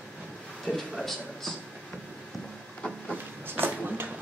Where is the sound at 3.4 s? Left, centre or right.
Right.